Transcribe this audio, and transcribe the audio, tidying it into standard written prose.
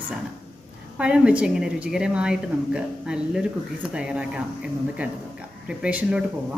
ആണ്. പഴം വെച്ച് എങ്ങനെ രുചികരമായിട്ട് നമുക്ക് നല്ലൊരു കുക്കീസ് തയ്യാറാക്കാം എന്നൊന്ന് കണ്ടു നോക്കാം. പ്രിപ്പറേഷനിലോട്ട് പോവാം.